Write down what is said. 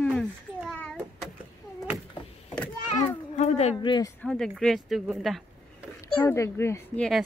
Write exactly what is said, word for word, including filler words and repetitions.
How, how the grace, how the grace to go down. How the grace, yes.